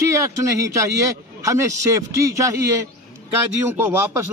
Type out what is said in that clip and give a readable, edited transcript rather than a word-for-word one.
Act नहीं चाहिए, हमें सेफ्टी चाहिए, कैदियों को वापस।